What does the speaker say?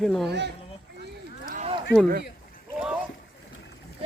พี่น้อง หุ่น